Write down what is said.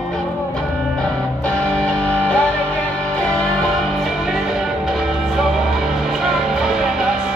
Gotta get down to it. So try.